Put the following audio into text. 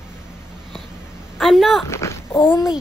I'm not only